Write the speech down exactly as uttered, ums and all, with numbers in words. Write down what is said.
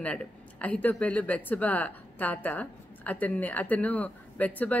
ఉన్నాడు. అహీతోపెలు బత్షెబ తాత. అతన్ని అతను బత్షెబ.